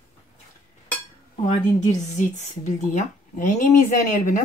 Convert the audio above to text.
وغادي ندير الزيت البلدية، عيني ميزانية البنات.